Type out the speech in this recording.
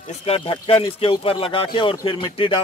इसका ढक्कन इसके ऊपर लगा के और फिर मिट्टी डाल।